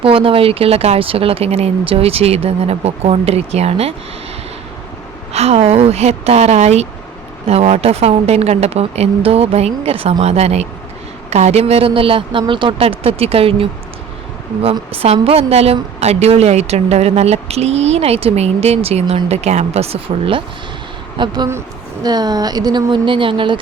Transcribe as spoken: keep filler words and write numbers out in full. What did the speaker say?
പോകുന്ന വഴിക്കുള്ള കാഴ്ചകളൊക്കെ ഇങ്ങനെ എൻജോയ് ചെയ്ത് ഇങ്ങനെ പൊയ്ക്കൊണ്ടിരിക്കുകയാണ്. ഹൗ, എത്താറായി. വാട്ടർ ഫൗണ്ടെയിൻ കണ്ടപ്പം എന്തോ ഭയങ്കര സമാധാനമായി. കാര്യം വേറൊന്നുമല്ല, നമ്മൾ തൊട്ടടുത്തെത്തി കഴിഞ്ഞു. അപ്പം സംഭവം എന്തായാലും അടിപൊളിയായിട്ടുണ്ട്. അവർ നല്ല ക്ലീനായിട്ട് മെയിൻറ്റെയിൻ ചെയ്യുന്നുണ്ട് ക്യാമ്പസ് ഫുള്ള്. അപ്പം ഇതിനു മുന്നേ ഞങ്ങൾ.